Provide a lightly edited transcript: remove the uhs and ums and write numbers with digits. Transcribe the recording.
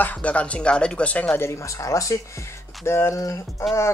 Garansi nggak ada juga saya nggak jadi masalah sih. Dan